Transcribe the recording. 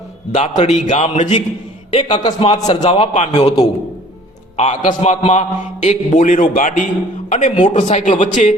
દાતરડી ગામ નજીક એક અકસ્માત સર્જાવા પામ્યો હતો. આ અકસ્માતમાં એક બોલેરો ગાડી અને મોટરસાયકલ વચ્ચે.